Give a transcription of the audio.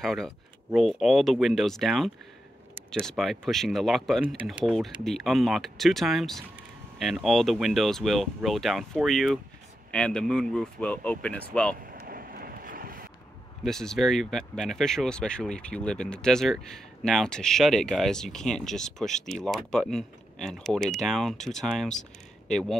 How to roll all the windows down just by pushing the lock button and hold the unlock 2 times, and all the windows will roll down for you, and the moonroof will open as well. This is very beneficial, especially if you live in the desert. Now to shut it, guys, you can't just push the lock button and hold it down 2 times. It won't.